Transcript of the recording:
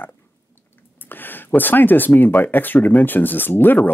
What scientists mean by extra dimensions is literal.